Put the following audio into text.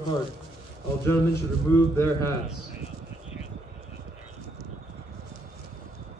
Park. All gentlemen should remove their hats.